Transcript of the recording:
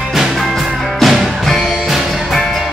(no speech)